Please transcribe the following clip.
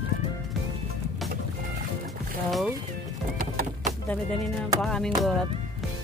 So, dami-dami na po ang aming burot.